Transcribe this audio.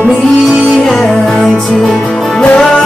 Me and to love.